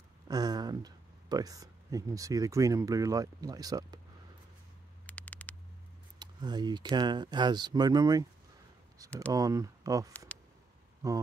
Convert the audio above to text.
And both. You can see the green and blue light lights up. You can has mode memory, so on, off, on.